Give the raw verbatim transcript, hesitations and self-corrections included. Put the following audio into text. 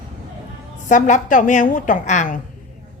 สำหรับเจ้าแม่งูจงอาง